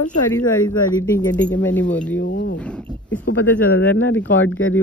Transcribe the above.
Sorry sorry sorry, ठीक है, मैं नहीं बोल रही हूँ, इसको पता चला था ना रिकॉर्ड कर रही हूँ।